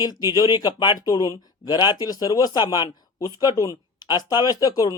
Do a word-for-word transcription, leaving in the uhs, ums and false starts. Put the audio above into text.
तिजोरी कपाट तोडून घरातील सर्व सामान उचकटून अस्ताव्यस्त करून.